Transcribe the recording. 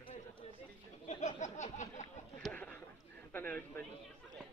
Ta nejlepší tady.